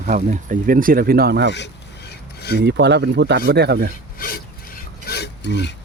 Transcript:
ครับเนี่ยก็สิเป็นสิละพี่น้องนะครับ นี่พอแล้วเป็นผู้ตัดบ่ได้ครับเนี่ย